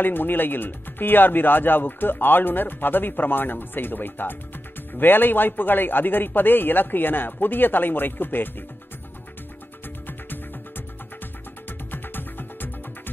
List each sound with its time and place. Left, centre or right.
0.0 s speech: left
11.9 s music: left